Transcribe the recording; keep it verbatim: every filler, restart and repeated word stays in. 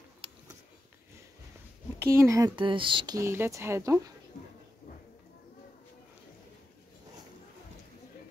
كاين هاد الشكيلات هادو.